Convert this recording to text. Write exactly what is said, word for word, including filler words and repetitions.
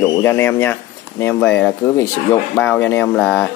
Đủ cho anh em nha. Anh em về là cứ việc sử dụng, bao cho anh em là.